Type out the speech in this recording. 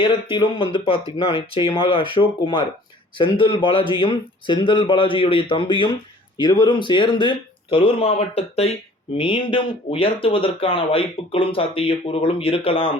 நேரத்திலும் வந்து பார்த்தீங்கன்னா நிச்சயமாக அசோக் குமார், செந்தில் பாலாஜியும் செந்தில் பாலாஜியுடைய தம்பியும் இருவரும் சேர்ந்து கரூர் மாவட்டத்தை மீண்டும் உயர்த்துவதற்கான வாய்ப்புகளும் சாத்தியக்கூறுகளும் இருக்கலாம்.